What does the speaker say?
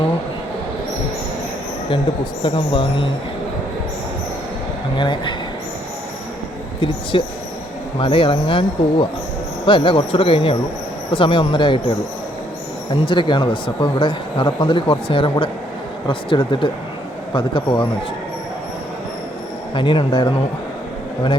രണ്ട് പുസ്തകം വാങ്ങി. അങ്ങനെ തിരിച്ച് മലയിറങ്ങാൻ പോവുക. അപ്പോൾ അല്ല, കുറച്ചുകൂടെ കഴിഞ്ഞേ ഉള്ളൂ. ഇപ്പോൾ സമയം 1:30 ആയിട്ടേ ഉള്ളൂ. 5:30-ക്കാണ് ബസ്. അപ്പോൾ ഇവിടെ നടപ്പന്തലിൽ കുറച്ച് നേരം കൂടെ റെസ്റ്റ് എടുത്തിട്ട് പതുക്കെ പോകാമെന്ന് വെച്ചു. അനിയനുണ്ടായിരുന്നു, അവനെ.